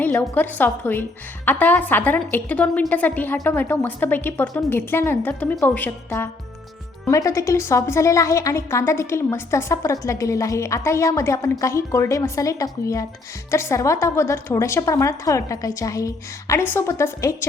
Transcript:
लवकर सॉफ्ट होईल. आता साधारण 1 ते 2 मिनिटांसाठी हा टोमॅटो मस्तपैकी परतून घेतल्यानंतर तुम्ही पाहू शकता, टोमॅटो देखील सॉफ्ट झालेला आहे आणि कांदा देखील मस्त असा परतला गेलेला आहे. आता यामध्ये आपण काही कोरडे मसाले टाकूयात. तर सर्वात अगोदर थोड्याशा प्रमाणात हळद टाकायची आहे आणि सोबतच 1